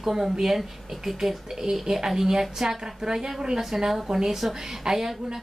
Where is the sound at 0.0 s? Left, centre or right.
Centre.